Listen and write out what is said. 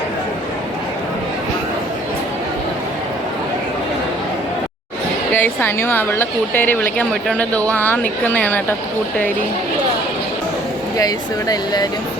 Guys, Anu അവളുടെ കൂട്ടുകാരി വിളിക്കാൻ പോയിട്ടുണ്ട്. ദോ ആ നിൽക്കുന്നതാണ് കേട്ടോ കൂട്ടുകാരി. ഗൈസ്, ഇവിടെ എല്ലാവരും.